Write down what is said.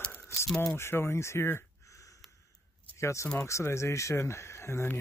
Small showings here. You got some oxidization, and then you